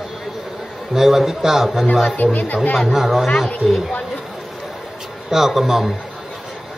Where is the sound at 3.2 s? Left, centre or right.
Left.